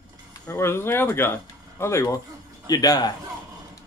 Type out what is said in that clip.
Where's the other guy? Oh, there you are. You die.